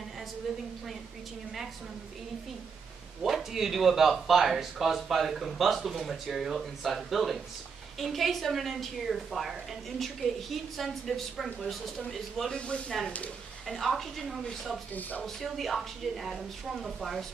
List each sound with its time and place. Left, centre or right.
3.2 s a woman's voice: centre
12.4 s speech: left
13.7 s a woman's voice: centre
15.0 s speech: left
15.2 s a woman's voice: centre